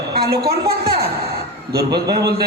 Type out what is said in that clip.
Hello, कोण बोलतं? दुर्पतभाई बोलते.